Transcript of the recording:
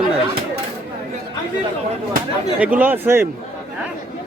এগুলো সেম।